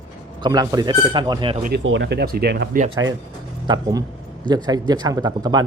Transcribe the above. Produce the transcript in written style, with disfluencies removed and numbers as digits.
กำลังผลิตแอปพลิเคชัน On Hair 24 นะเป็นแอปสีแดงนะครับ เรียกใช้ตัดผมเรียกช่างไปตัดผมตามบ้าน